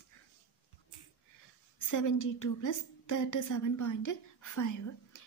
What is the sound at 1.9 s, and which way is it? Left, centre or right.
A woman's voice, left.